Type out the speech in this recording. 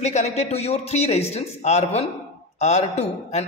Connected to your three resistance R1, R2 and